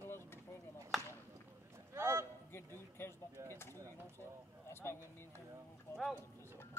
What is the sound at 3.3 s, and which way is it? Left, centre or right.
Speech, right.